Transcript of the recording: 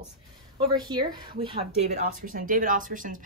Over here, we have David Oscarson. David Oscarson's